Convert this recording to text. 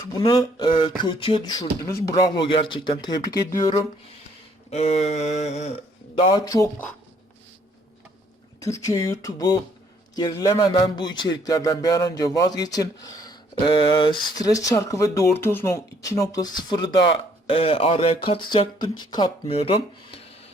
Bunu kötüye düşürdünüz. Bravo, gerçekten tebrik ediyorum. Daha çok Türkiye YouTube'u gerilemeden bu içeriklerden bir an önce vazgeçin. Stres çarkı ve Doritos 2.0'ı da araya katacaktım ki katmıyorum.